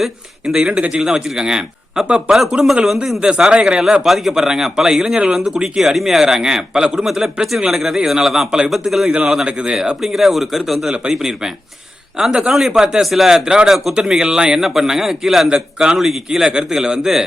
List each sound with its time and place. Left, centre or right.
0.0 s a man's voice: centre
2.8 s a man's voice: centre
3.2 s a man's voice: centre
4.0 s a man's voice: centre
5.5 s a man's voice: centre